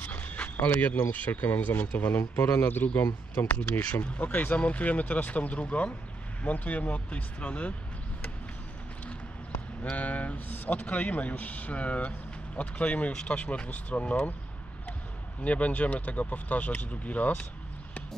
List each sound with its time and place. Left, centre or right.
0.0 s dog: left
1.1 s speech: left
2.3 s speech: left
3.3 s a man's voice: left
9.9 s a man's voice: left
15.4 s a man's voice: left